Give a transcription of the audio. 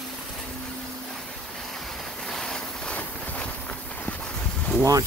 Launch.